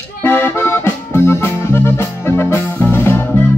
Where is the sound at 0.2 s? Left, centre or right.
Left.